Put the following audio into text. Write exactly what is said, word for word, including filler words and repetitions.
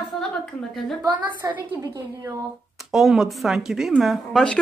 Masala bakın bakalım. Bana sarı gibi geliyor. Olmadı sanki, değil mi? Başka